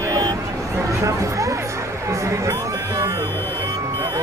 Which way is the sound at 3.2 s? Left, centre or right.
Left.